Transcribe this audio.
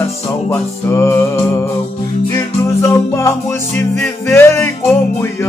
Salvação. Se nos amarmos e viver em comunhão.